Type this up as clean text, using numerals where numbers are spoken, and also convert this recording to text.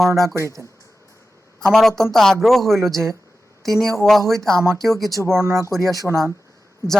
বর্ণনা করিতেন। আমার অত্যন্ত আগ্রহ হইল যে তিনি উহা হইতে আমাকেও কিছু বর্ণনা করিয়া শোনান, যা।